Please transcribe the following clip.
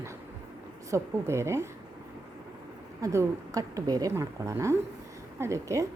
ಸೊಪ್ಪು ಬೇರೆ, ಅದು ಕಟ್ಟು ಬೇರೆ ಮಾಡ್ಕೊಳ್ಳೋಣ. ಅದಕ್ಕೆ.